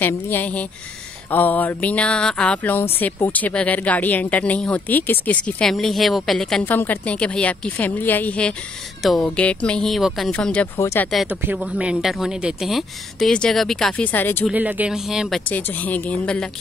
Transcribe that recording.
Family आए हैं और बिना आप लोगों से पूछे बगैर गाड़ी एंटर नहीं होती। किस किस की फैमिली है वो पहले कंफर्म करते हैं कि भाई आपकी फैमिली I है, तो गेट में ही वो कंफर्म जब हो जाता है तो फिर वो हमें एंटर होने देते हैं। तो इस जगह भी काफ़ी सारे झूले लगे हुए हैं, बच्चे जो हैं गेंद बल्ला।